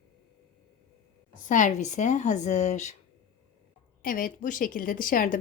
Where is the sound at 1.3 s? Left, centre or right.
Left.